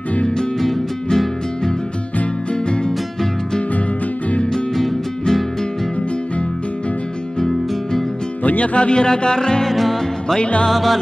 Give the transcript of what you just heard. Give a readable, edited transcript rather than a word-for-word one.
Doña Javiera Carrera bailaba.